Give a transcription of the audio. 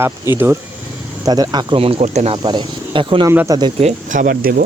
সাপ, ইঁদুর তাদের আক্রমণ করতে না পারে। এখন আমরা তাদেরকে খাবার দেব।